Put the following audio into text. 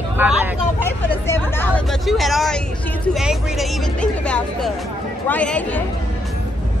My bad. I was gonna pay for the $7, but you had already. She too angry to even think about stuff, right, Asia?